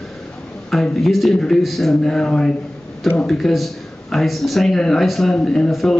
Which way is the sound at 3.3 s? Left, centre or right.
Centre.